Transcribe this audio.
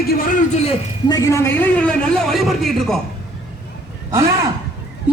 வரணும்னு சொல்லி இன்னைக்கு நாங்க இளைஞர்களை நல்லா வழிபடுத்திக்கிட்டு இருக்கோம். ஆனா.